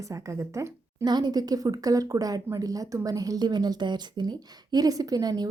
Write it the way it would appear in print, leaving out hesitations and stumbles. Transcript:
ಸಾಕಾಗುತ್ತೆ. ನಾನು ಇದಕ್ಕೆ ಫುಡ್ ಕಲರ್ ಕೂಡ ಆ್ಯಡ್ ಮಾಡಿಲ್ಲ, ತುಂಬಾ ಹೆಲ್ದಿ ವೇನಲ್ಲಿ ತಯಾರಿಸಿದ್ದೀನಿ. ಈ ರೆಸಿಪಿನ ನೀವು.